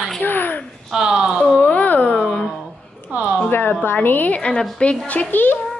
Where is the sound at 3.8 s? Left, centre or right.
Left.